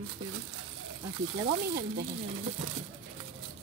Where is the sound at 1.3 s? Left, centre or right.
Centre.